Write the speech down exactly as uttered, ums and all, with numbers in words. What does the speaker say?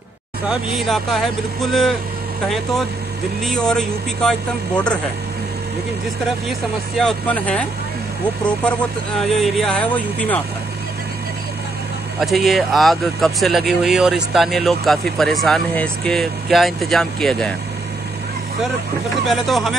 साहब, ये इलाका है बिल्कुल कहें तो दिल्ली और यूपी का एकदम बॉर्डर है, लेकिन जिस तरफ ये समस्या उत्पन्न है वो प्रॉपर वो जो एरिया है वो यूपी में आता है। अच्छा, ये आग कब से लगी हुई और स्थानीय लोग काफ़ी परेशान हैं, इसके क्या इंतजाम किए गए हैं? सर, सबसे पहले तो हमें।